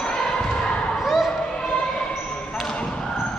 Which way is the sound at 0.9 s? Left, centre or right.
Centre.